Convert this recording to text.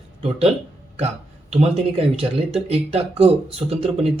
Total काम. तुम्हाला त्यांनी काय विचारले तर एकटा क स्वतंत्रपणे.